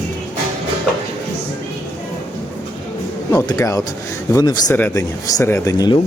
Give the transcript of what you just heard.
Ну, така от. Вони всередині люблять.